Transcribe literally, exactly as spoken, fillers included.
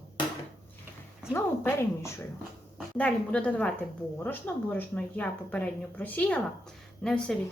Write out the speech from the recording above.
Знову перемішую. Далі буду додавати борошно. Борошно я попередньо просіяла, не все.